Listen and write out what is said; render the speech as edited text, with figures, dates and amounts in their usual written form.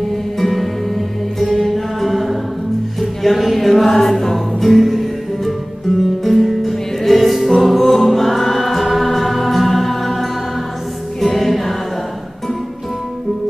Y a mí me vale con que me des poco más que nada.